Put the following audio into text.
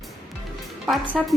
5-7.